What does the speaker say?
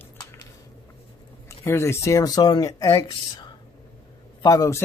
Here's a Samsung X506.